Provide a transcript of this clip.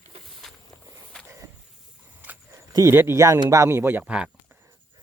ที่เด็ดอีกอย่างหนึ่งบ่าวมีบ่อยากพาก